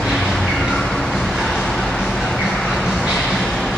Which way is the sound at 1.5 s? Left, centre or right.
Centre.